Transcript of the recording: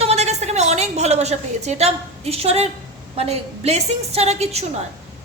তোমাদের কাছ থেকে আমি অনেক ভালোবাসা পেয়েছি, এটা ঈশ্বরের মানে ব্লেসিংস ছাড়া কিচ্ছু নয়।